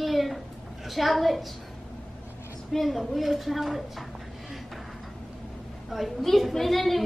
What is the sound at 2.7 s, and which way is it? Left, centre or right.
A child's voice, centre.